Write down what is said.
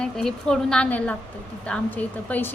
नाही का, हे फोडून आणायला लागतं तिथं आमच्या इथं पैसे.